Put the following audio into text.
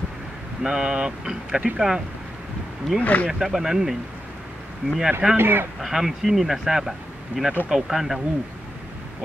Na katika nyumba 704, 557 zinatoka ukanda huu.